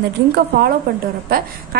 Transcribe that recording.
அந்த ட்ரிங்கை ஃபாலோ பண்ணிட்டு வரப்ப.